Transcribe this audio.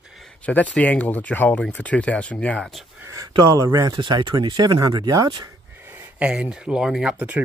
So that's the angle that you're holding for 2,000 yards. Dial around to say 2,700 yards and lining up the two